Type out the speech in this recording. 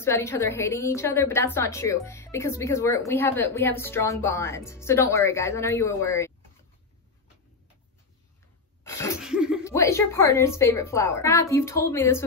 About each other hating each other, but that's not true because we have a strong bond. So don't worry, guys. I know you were worried. What is your partner's favorite flower? Crap, you've told me this